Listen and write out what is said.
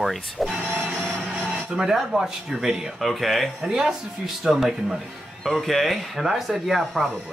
So my dad watched your video. Okay. And he asked if you're still making money. Okay. And I said, yeah, probably.